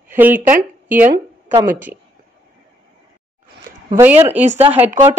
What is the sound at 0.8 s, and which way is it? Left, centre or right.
Speech, centre.